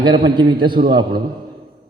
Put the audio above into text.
ನಾಗರ ಪಂಚಮಿ ಶುರು ಆಪುಂಡು.